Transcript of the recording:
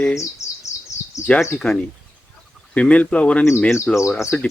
ज्या ठिकाणी female flower आणि मेल फ्लॉवर असं.